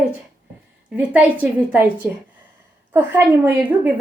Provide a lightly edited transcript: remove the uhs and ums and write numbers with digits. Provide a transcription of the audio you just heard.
Witajcie, witajcie. Kochani moi lubi.